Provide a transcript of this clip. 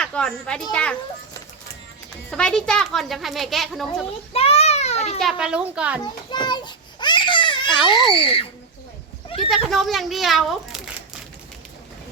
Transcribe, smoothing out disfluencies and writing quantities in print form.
ก่อน สบายดีจ้า สบายดีจ้าก่อน จั่งให้แม่แกะขนม สบายดีจ้าป้าลุงก่อน เอ้า กินแต่ขนมอย่างเดียว